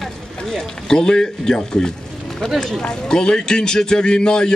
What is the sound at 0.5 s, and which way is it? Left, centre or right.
A man's voice, centre.